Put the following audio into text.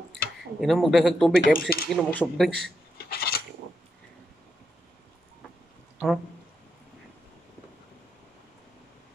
Inom og daghang tubig ay sige inom og soft drinks. Ha?